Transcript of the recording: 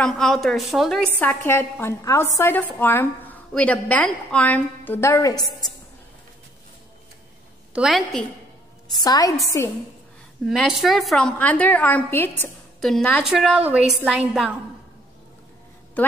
From outer shoulder socket on outside of arm with a bent arm to the wrist. 20. Side seam. Measure from under armpit to natural waistline down.